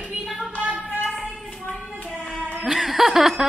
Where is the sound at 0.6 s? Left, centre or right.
Right.